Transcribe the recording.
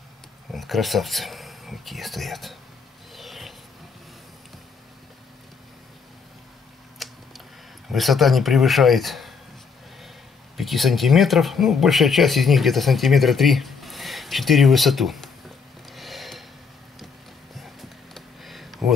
Вон, красавцы какие стоят. Высота не превышает 5 сантиметров. Ну, большая часть из них где-то сантиметра 3-4 в высоту. Вот.